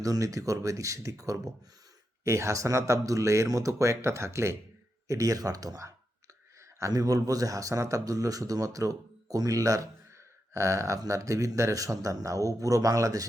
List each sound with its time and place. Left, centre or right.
0.0 s speech: right
2.2 s speech: right
5.0 s a man's voice: right
6.9 s a man's voice: right